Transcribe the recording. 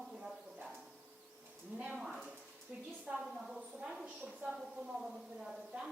Порядку денного? Немає. Тоді ставлю на голосування, щоб запропонований порядок денний.